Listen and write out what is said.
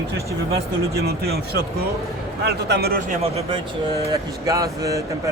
W większości Webasto ludzie montują w środku, no ale to tam różnie może być, jakieś gazy, temperatura.